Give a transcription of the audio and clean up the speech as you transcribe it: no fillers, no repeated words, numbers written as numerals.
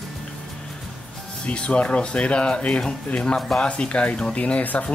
Si su arrocera es más básica y no tiene esa